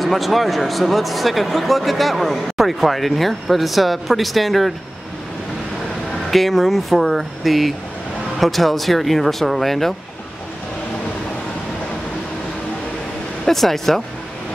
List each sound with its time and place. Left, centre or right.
0.0 s speech: centre
6.3 s speech: centre
13.5 s speech: centre